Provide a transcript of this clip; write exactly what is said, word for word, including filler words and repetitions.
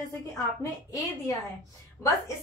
जैसे कि आपने ए दिया है, बस।